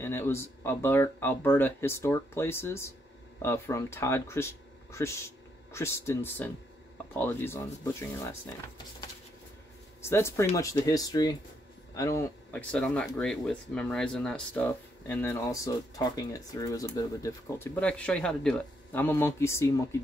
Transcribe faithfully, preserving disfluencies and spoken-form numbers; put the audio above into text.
And it was Alberta, Alberta Historic Places uh, from Todd Chris, Chris, Christensen. Apologies on butchering your last name. So that's pretty much the history. I don't, like I said, I'm not great with memorizing that stuff, and then also talking it through is a bit of a difficulty, but I can show you how to do it. I'm a monkey see, monkey